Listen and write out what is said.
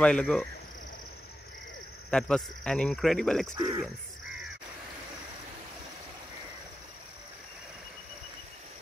While ago. That was an incredible experience.